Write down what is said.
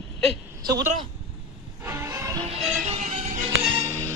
Eh, Saputra.